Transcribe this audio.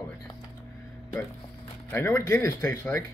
But I know what Guinness tastes like.